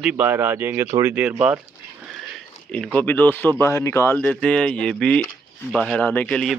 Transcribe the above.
बाहर आ जाएंगे थोड़ी देर बाद। इनको भी दोस्तों बाहर निकाल देते हैं, ये भी बाहर आने के लिए।